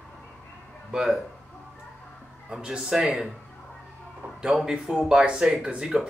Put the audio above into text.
But I'm just saying, don't be fooled by Satan, because he could